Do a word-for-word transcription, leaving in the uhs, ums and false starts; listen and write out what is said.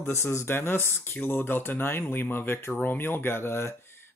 This is Dennis, Kilo Delta nine, Lima Victor Romeo. Got a